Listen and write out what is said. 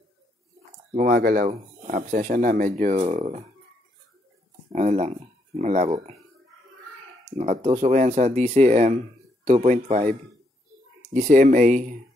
Gumagalaw. Pasensya na, medyo ano lang, malabo. Nakatusok yan sa DCM 2.5, DCMA.